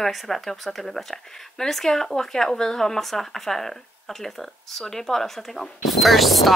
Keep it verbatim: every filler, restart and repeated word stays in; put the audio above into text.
Huvudvärkstablett, jag hoppas att det blir bättre. Men vi ska åka och vi har massa affärer att leta i. Så det är bara att sätta igång. First stop.